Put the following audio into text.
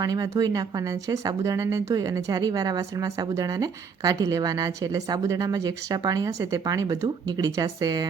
પાણીમાં ધોઈ નાખવાના છે. સાબુદાણાને ધોઈ અને જારીવાળા વાસણમાં સાબુદાણાને કાઢી લેવાના છે, એટલે સાબુદાણામાં જે એક્સ્ટ્રા પાણી હશે તે પાણી બધું નીકળી જશે.